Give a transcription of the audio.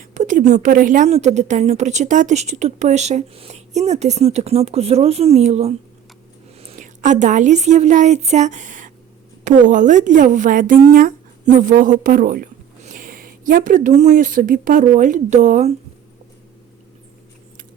Потрібно переглянути, детально прочитати, що тут пише, і натиснути кнопку "Зрозуміло". А далі з'являється поле для введення нового паролю. Я придумаю собі пароль до